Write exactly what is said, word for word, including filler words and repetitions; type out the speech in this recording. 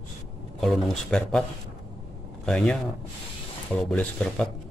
Kalau nunggu spare part, kayaknya kalau beli spare part.